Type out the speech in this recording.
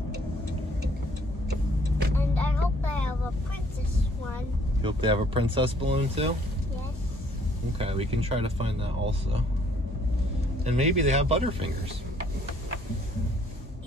And I hope they have a princess one. You hope they have a princess balloon too? Yes. Okay, we can try to find that also. And maybe they have Butterfingers.